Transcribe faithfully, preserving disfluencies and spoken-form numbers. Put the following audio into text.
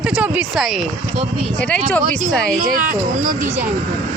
তো চব্বিশ সাইজ। চব্বিশ। এটাই চব্বিশ সাইজ, এই তো। অন্য ডিজাইন।